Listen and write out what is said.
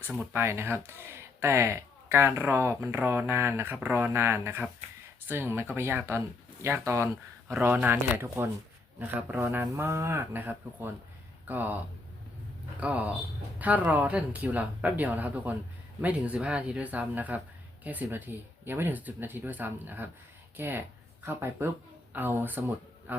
สมุดไปนะครับ แต่การรอมันรอนานนะครับ รอนานนะครับ ซึ่งมันก็ไปยากตอนรอนานนี่แหละทุกคนนะครับ รอนานมากนะครับ ทุกคนก็ถ้ารอถ้าถึงคิวเราแป๊บเดียวนะครับ ทุกคนไม่ถึง 15 นาทีด้วยซ้ำนะครับ แค่ 10 นาที ยังไม่ถึง 10 นาทีด้วยซ้ำนะครับ แค่เข้าไปปุ๊บเอาสมุดเอา